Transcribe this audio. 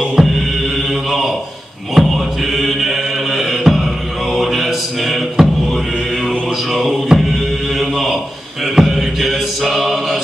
Augino, motinėlė dar graudesnė, kuri užaugino. Verkė senas.